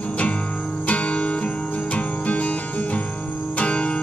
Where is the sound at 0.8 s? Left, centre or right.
Left.